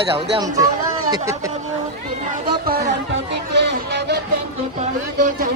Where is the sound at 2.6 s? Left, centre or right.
Right.